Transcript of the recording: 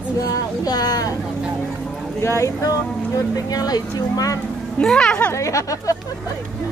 Enggak itu nyutingnya lagi ciuman.